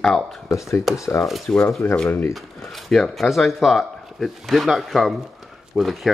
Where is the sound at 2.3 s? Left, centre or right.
Centre.